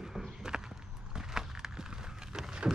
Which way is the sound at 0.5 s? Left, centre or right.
Centre.